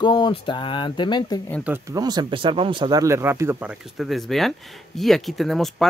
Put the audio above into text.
constantemente. Entonces, pues vamos a empezar, vamos a darle rápido para que ustedes vean. Y aquí tenemos para